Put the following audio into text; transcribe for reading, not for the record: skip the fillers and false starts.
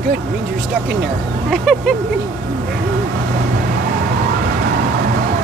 Good, means you're stuck in there.